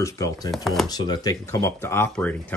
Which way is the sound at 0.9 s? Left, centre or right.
Centre.